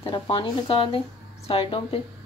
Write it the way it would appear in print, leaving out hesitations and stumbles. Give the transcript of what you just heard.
तरह पानी लगा दें साइडों पे।